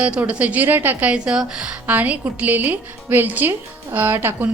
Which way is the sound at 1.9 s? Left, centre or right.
Right.